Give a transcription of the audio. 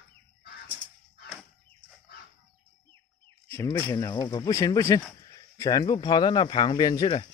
行不行了？我靠，不行不行，全部跑到那旁边去了。